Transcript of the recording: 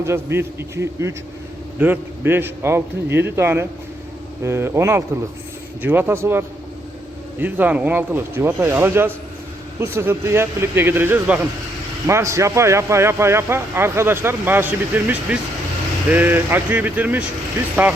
Alacağız. 1, 2, 3, 4, 5, 6, 7 tane 16'lık civatası var. 7 tane 16'lık civatayı alacağız. Bu sıkıntıyı hep birlikte gidereceğiz. Bakın marş yapa yapa yapa yapa arkadaşlar marşı bitirmiş, biz aküyü bitirmiş, biz.